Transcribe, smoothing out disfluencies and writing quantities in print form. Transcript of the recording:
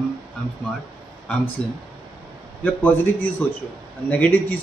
I am smart, I am slim. या positive चीज़ सोच रहे हो, नेगेटिव चीज़।